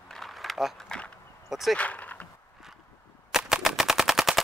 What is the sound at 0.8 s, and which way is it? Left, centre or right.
Speech, centre.